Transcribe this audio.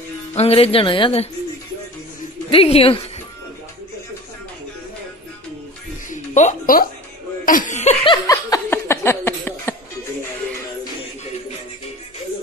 अंग्रेजन है यार, देखियो। ओ, ओ।